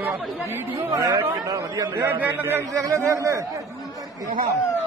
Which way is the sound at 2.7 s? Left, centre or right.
Right.